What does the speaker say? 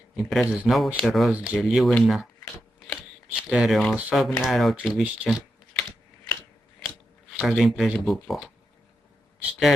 Imprezy znowu się rozdzieliły na cztery osobne, ale oczywiście w każdej imprezie był po 4.